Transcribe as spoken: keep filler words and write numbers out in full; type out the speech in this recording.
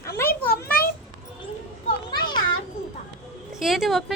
అమ్మాయి బొమ్మాయి బొమ్మాయి ఆడుకుంటా. ఏది ఓపెన్?